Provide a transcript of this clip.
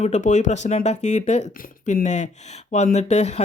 വിട്ട് പോയി പ്രശ്നം ഉണ്ടാക്കിയിട്ട് പിന്നെ വന്നിട്ട്.